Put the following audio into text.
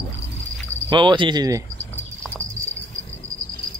Bawa sini sini.